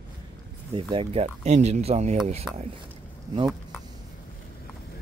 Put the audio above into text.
See if that got engines on the other side. Nope.